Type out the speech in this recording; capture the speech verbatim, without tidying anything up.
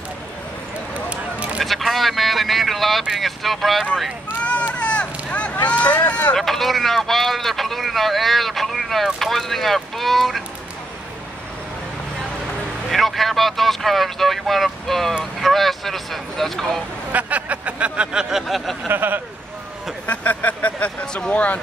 It's a crime, man. They named it lobbying. It's still bribery. They're polluting our water. They're polluting our air. They're polluting our, poisoning our food. You don't care about those crimes, though. You want to uh, harass citizens. That's cool. It's a war on